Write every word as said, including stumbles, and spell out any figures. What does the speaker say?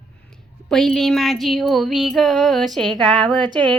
पहिली माझी ओवी ग शेगावचे.